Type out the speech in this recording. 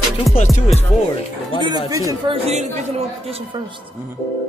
2 plus 2 is 4. You do the division first. You do the division multiplication first.